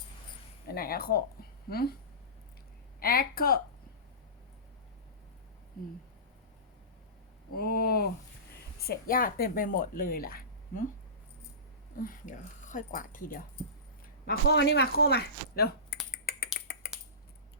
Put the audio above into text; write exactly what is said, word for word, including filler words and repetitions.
ไปไหนอะโคหืม แอคโค อืม โอ้ เศษหญ้าเต็มไปหมดเลยล่ะหืม อืมเดี๋ยวค่อยกวาดทีเดียว มาโคมานี่มาโคมาเร็ว